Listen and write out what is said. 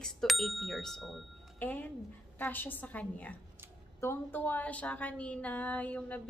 6 to 8 years old. And kasya sa kanya. Tuwang-tuwa siya kanina yung.